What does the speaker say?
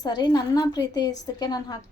ಸರಿ, ನನ್ನ ಪ್ರೀತಿ ಇಷ್ಟಕ್ಕೆ ನಾನು.